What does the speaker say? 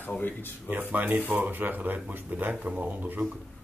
Alweer iets wat... Je hebt mij niet horen zeggen dat je het moest bedenken, maar onderzoeken.